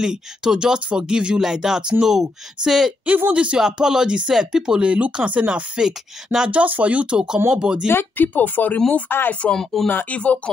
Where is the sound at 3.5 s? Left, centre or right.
Centre.